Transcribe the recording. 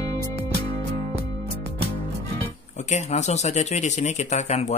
Oke, langsung saja cuy, di sini kita akan buat.